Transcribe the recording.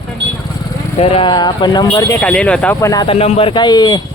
तर आपण नंबर देखालेला होता, पण आता नंबर काही.